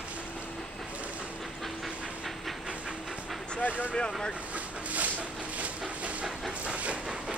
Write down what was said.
Which side you want to be on, Mark?